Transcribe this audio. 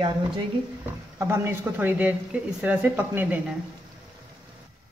तैयार हो जाएगी। अब हमने इसको थोड़ी देर के इस तरह से पकने देना है।